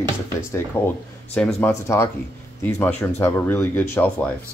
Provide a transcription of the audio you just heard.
If they stay cold. Same as matsutake. These mushrooms have a really good shelf life.